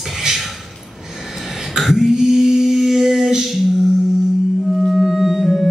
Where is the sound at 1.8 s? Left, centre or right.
Centre.